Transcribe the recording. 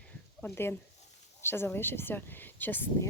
Один ще залишився часник.